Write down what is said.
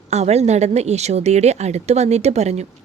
അവൾ നടന്ന് യശോദയുടെ അടുത്ത് വന്നിട്ട് പറഞ്ഞു.